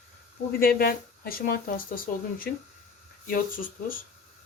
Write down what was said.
Bu bir de ben Hashimoto hastası olduğum için iyotsuz tuz.